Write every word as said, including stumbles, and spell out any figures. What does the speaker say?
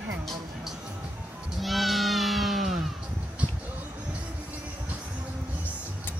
แห่งวันค่ะ อืม